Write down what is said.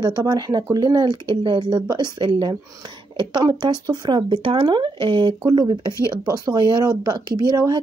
طبعا إحنا كلنا الاطباق الطقم بتاع السفرة بتاعنا كله بيبقى فيه اطباق صغيرة واطباق كبيرة.